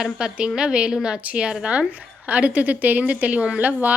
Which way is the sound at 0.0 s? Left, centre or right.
Centre.